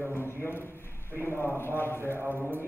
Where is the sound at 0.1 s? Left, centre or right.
Left.